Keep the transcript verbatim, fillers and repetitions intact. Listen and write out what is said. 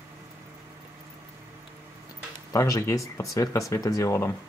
Также есть подсветка светодиодом.